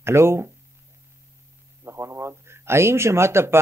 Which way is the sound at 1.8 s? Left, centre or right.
Right.